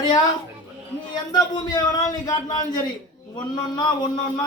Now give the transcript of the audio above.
சரியா? நீ எந்த பூமியை வேணாலும் நீ காட்டினாலும் சரி, ஒன்னொன்னா ஒன்னொன்னா.